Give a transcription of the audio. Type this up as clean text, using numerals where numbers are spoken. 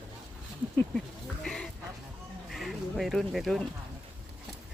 วัยรุ่นวัยรุ่น